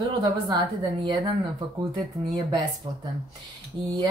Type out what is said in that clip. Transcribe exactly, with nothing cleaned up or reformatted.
Vrlo dobro znate da nijedan fakultet nije besplatan. I